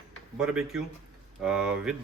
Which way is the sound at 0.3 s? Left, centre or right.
Centre.